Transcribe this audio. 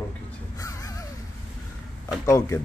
아까웠겠네.